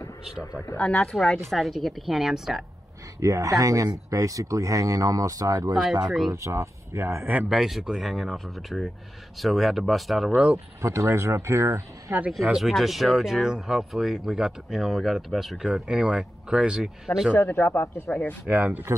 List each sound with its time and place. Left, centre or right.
0.7 s speech: centre
1.5 s speech: centre
3.2 s speech: right
6.0 s speech: centre
6.3 s speech: right
7.5 s speech: centre
10.3 s speech: centre
10.8 s speech: right
12.5 s speech: centre
17.5 s speech: left
18.5 s speech: right